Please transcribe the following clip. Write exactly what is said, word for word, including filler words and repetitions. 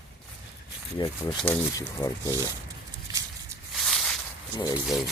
Як пройшла ніч у Харкові? Ну, як завжди.